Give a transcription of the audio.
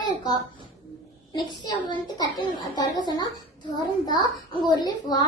இருக்கா. நெக்ஸ்ட் அவ வந்து கர்டன் திறக்க சொன்னா திறந்தா அங்க ஒரு லீஃப்.